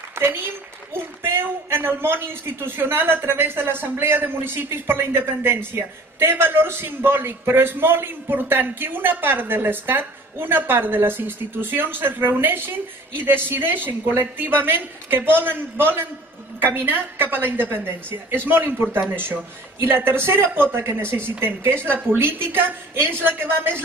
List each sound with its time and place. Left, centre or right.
0.1 s a man's voice: right